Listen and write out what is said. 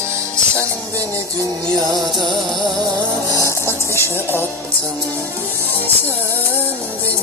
Sen beni dünyada ateşe attın. Sen beni.